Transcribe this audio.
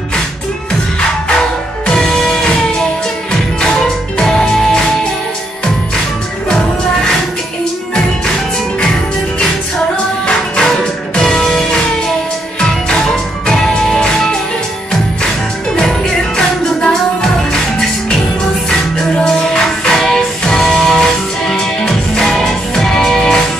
너와 함께 있는 지금 그 느낌처럼 매일 밤도 나와 다시 이 모습으로.